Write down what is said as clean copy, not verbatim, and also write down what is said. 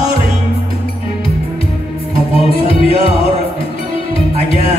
Topolsam yor agar.